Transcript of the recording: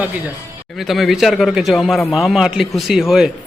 વાગી જાય. એમની તમે વિચાર કરો કે જો અમારા મામા આટલી ખુશી હોય.